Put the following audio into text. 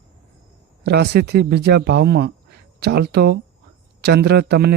રાશિથી બીજા ભાવમાં ચાલતો ચંદ્ર તમને.